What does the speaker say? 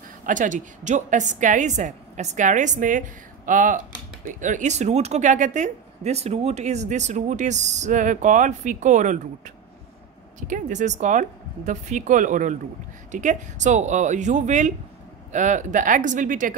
अच्छा जी, जो एस्कैरिस है, एस्कैरिस में इस रूट को क्या कहते हैं? This route is called feco oral route, ठीक है। This is called the fecal oral route, ठीक है। So you will the eggs will be taken.